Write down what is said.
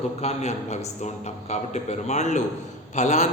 దుఃఖాన్ని అనుభవిస్తూ ఉంటాం. కాబట్టి పెరుమాళ్ళు ఫలాన్ని